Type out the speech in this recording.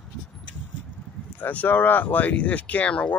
That's all right, lady. This camera works.